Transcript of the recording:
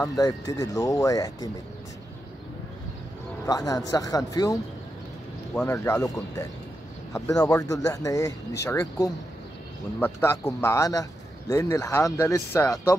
ده يبتدي اللي هو يعتمد. فإحنا هنسخن فيهم ونرجع لكم تاني. حبينا برضو اللي إحنا إيه نشارككم ونمتعكم معانا، لأن الحمام ده لسه يعتبر.